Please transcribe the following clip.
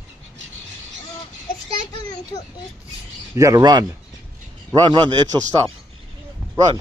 If I don't to itch. You got to run. Run, run. The itch will stop. Run.